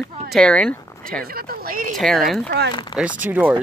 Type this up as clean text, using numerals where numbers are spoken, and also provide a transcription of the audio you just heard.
Taryn. Taryn. Taryn. There's two doors.